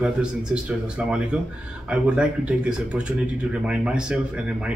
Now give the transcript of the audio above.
Brothers and sisters, Assalamu alaikum. I would like to take this opportunity to remind myself and remind